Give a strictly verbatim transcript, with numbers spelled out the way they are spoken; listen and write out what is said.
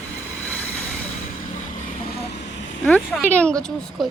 ఇంకా చూసుకో.